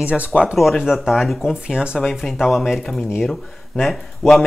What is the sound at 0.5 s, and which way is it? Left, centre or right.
Speech, centre.